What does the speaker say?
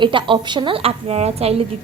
এটা অপশনাল, আপনারা চাইলে দিতে।